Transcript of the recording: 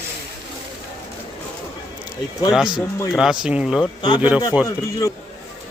క్రాసింగ్లో 2043.